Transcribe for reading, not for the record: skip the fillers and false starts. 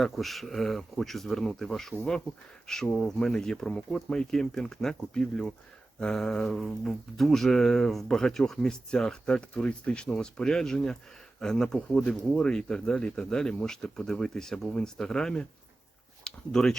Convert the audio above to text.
Також хочу звернути вашу увагу, що в мене є промокод MyCamping на купівлю дуже в багатьох місцях, так, туристичного спорядження, на походи в гори і так далі. І так далі. Можете подивитися або в інстаграмі. До речі,